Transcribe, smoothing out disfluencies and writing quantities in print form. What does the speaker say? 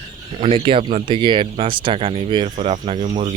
অনেকে আপনার থেকে অ্যাডভান্স টাকা নেবে, এরপর আপনাকে মুরগি।